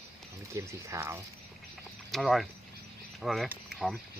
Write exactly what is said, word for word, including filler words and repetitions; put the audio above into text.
ของพี่เกมสีขาว อร่อย อร่อยเลย หอม